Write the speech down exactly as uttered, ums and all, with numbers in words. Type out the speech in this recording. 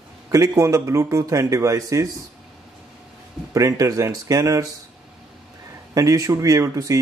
Click on the Bluetooth and devices, printers and scanners, and you should be able to see.